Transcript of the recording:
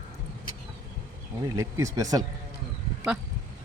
Leg piece special. பா.